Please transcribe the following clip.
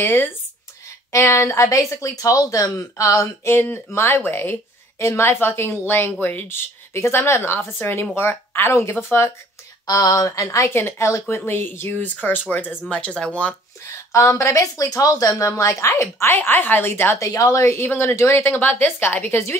Is. And I basically told them in my way, in my fucking language, because I'm not an officer anymore. I don't give a fuck. And I can eloquently use curse words as much as I want. But I basically told them, I'm like, I highly doubt that y'all are even going to do anything about this guy because you